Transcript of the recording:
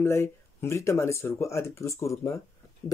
मृत मानिसहरूको आदिपुरुषको रूपमा।